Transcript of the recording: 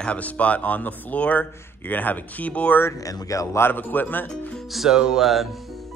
Have a spot on the floor. You're gonna have a keyboard, and we got a lot of equipment. So.